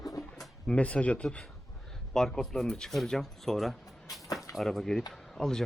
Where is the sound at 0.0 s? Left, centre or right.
Left.